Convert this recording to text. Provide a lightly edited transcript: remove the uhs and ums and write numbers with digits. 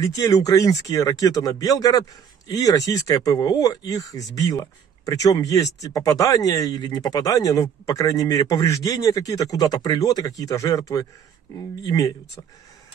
Летели украинские ракеты на Белгород, и российское ПВО их сбило. Причем есть попадания или не попадания, но, по крайней мере, повреждения какие-то, куда-то прилеты, какие-то жертвы имеются.